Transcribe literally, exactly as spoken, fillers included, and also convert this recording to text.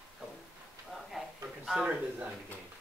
Couple. Okay. We're considering the design of the game.